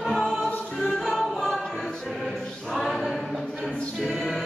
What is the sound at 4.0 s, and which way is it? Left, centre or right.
Music, centre.